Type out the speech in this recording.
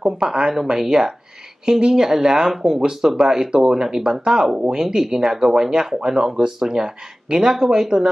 Kung paano mahiya. Hindi niya alam kung gusto ba ito ng ibang tao o hindi. Ginagawa niya kung ano ang gusto niya. Ginagawa ito ng